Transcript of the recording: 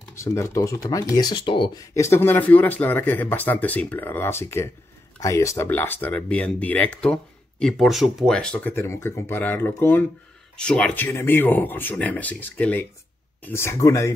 Ascender todo su tamaño. Y eso es todo. Esta es una de las figuras, la verdad que es bastante simple, ¿verdad? Así que ahí está Blaster, es bien directo. Y por supuesto que tenemos que compararlo con su archienemigo, con su némesis, que le sacó una